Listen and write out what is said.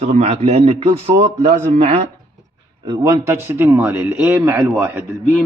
معك، لأن كل صوت لازم مع one touch setting ماله، ال A مع الواحد، ال B.